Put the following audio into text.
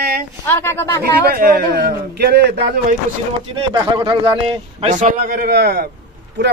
अर्काको बाख्रा के अरे दाजुभाइको श्रीमती नै बाख्रा गोठालो जाने अनि सल्लाह गरेर। पुरा।